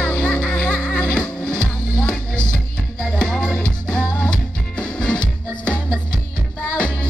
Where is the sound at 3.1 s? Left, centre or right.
Centre.